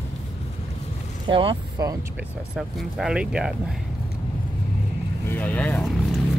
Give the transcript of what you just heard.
É uma fonte, pessoal, só que não tá ligada. E aí, ó.